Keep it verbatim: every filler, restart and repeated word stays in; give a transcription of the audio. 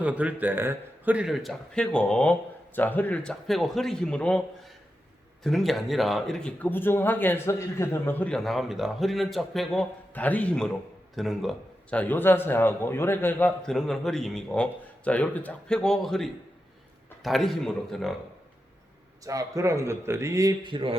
들 때 허리를 쫙 펴고, 자, 허리를 쫙 펴고 허리 힘으로 드는 게 아니라 이렇게 끄부정하게 해서 이렇게 들면 허리가 나갑니다. 허리는 쫙 펴고 다리 힘으로 드는 거. 자, 요 자세하고 요래가 드는 건 허리 힘이고, 자, 요렇게 쫙 펴고 허리 다리 힘으로 드는, 자, 그런 것들이 필요한.